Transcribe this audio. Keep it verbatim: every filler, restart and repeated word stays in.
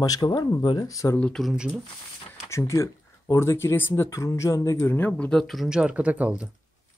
Başka var mı böyle sarılı turunculu? Çünkü oradaki resimde turuncu önde görünüyor. Burada turuncu arkada kaldı.